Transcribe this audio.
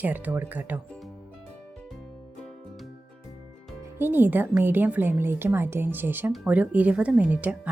ചേർത്ത് കൊടുക്കുക കേട്ടോ. ഇനി ഇത് മീഡിയം ഫ്ലെയിമിലേക്ക് മാറ്റിയതിന് ശേഷം ഒരു 20 മിനിറ്റ്.